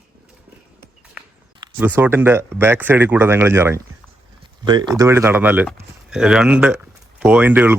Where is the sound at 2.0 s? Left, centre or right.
Centre.